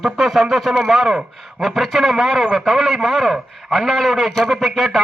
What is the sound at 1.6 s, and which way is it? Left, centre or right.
A man's voice, centre.